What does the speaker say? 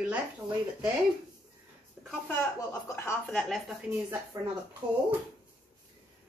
Left, I'll leave it there. The copper, well, I've got half of that left. I can use that for another pour.